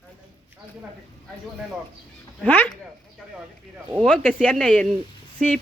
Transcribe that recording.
อายุนั่นหรอก ฮะ เจ้าได้ออกจักปีแล้ว โอ้ยเกษียณได้4